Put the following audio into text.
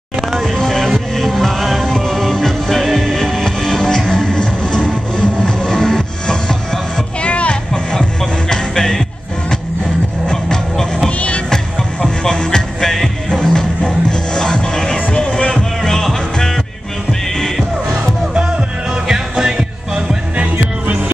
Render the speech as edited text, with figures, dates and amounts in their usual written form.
You can't read my poker face. Kara. Poker face. Poker face. Poker face. I'm on a roll with her, a heart will be. A little gambling is fun when you're with me.